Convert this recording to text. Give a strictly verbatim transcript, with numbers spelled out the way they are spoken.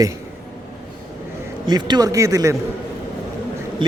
Lift work ചെയ്തില്ലേ?